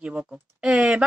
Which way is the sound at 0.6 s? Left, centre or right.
Centre.